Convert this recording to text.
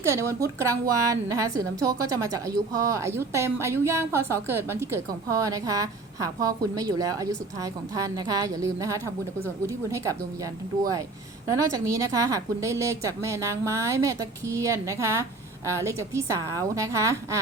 เกิดในวันพุธกลางวันนะคะสื่อนำโชคก็จะมาจากอายุพ่อ อายุเต็มอายุย่างพศเกิดวันที่เกิดของพ่อนะคะ หากพ่อคุณไม่อยู่แล้วอายุสุดท้ายของท่านนะคะ อย่าลืมนะคะทำบุญกุศลอุทิศบุญให้กับดวงวิญญาณท่านด้วย แล้วนอกจากนี้นะคะ หากคุณได้เลขจากแม่นางไม้แม่ตะเคียนนะคะ เลขจากพี่สาวนะคะ